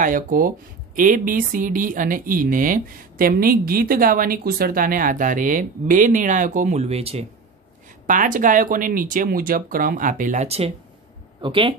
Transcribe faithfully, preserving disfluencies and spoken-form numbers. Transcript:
ગાયકો એ, બી, C, D અને ઈને તેમની ગીત ગાવાની કુશળતાને આધારે બે નિર્ણાયકો મૂલવે છે. પાંચ ગાયકોને નીચે મુજબ ક્રમ આપેલા છે. ઓકે.